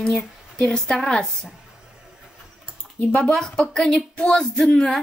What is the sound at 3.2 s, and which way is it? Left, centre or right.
A woman's voice, centre.